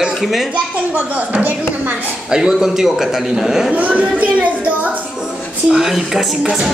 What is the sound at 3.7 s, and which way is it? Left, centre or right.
Speech, right.